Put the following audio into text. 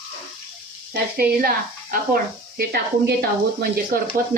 त्या स्टेजला आपण हे टाकून घेत आहोत, म्हणजे करपत नाही.